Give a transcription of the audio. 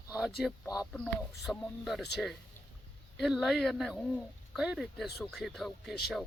આ જે પાપનો સમુંદર છે એ લઈ અને હું કઈ રીતે સુખી થઉં, કેશવ?